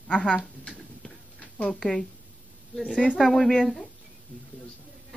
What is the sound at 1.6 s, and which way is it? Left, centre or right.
Speech, left.